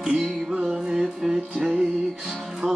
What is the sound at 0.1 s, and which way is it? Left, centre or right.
Music, right.